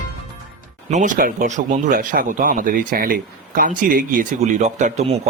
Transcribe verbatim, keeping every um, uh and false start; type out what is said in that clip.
নমস্কার দর্শক বন্ধুরা, স্বাগত আমাদের এই চ্যানেলে। কানচিরে গিয়েছে গুলি, রক্তাক্ত মুখ।